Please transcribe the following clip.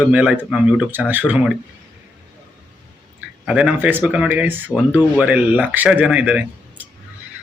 ಮೇಲಾಯಿತು ನಮ್ಮ YouTube channel ಶುರು ಮಾಡಿ. ಅದೇ ನಮ್ಮ ಫೇಸ್ಬುಕ್ಕಲ್ಲಿ ನೋಡಿ ಗೈಸ್, 1.5 ಲಕ್ಷ ಜನ ಇದ್ದಾರೆ.